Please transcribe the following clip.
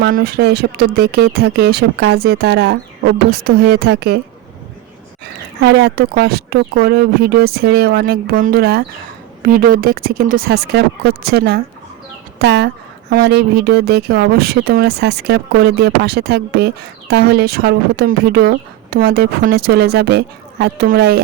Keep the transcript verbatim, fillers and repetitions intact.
মানুষরা এসব তো দেখেই থাকে, এসব কাজে তারা অভ্যস্ত হয়ে থাকে। আর এত কষ্ট করে ভিডিও ছেড়ে অনেক বন্ধুরা ভিডিও দেখছে কিন্তু সাবস্ক্রাইব করছে না। তা আমার এই ভিডিও দেখে অবশ্যই তোমরা সাবস্ক্রাইব করে দিয়ে পাশে থাকবে, তাহলে সর্বপ্রথম ভিডিও তোমাদের ফোনে চলে যাবে আর তোমরা এই।